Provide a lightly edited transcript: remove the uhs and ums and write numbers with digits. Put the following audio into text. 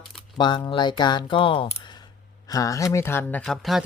บางรายการก็ หาให้ไม่ทันนะครับถ้า